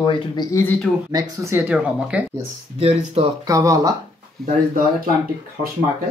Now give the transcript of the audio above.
So it will be easy to make sushi at your home, okay? Yes, there is the Kavala, there is the Atlantic horse mackerel.